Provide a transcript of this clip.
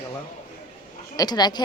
এটা দেখেন।